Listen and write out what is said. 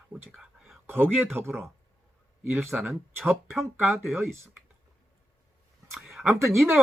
호재가. 거기에 더불어 일산은 저평가되어 있습니다. 아무튼 이 내용.